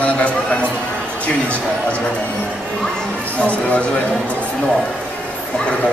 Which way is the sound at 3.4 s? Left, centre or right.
Left.